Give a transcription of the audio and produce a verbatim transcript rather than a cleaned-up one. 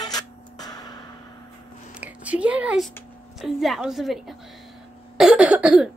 So yeah, guys, that was the video.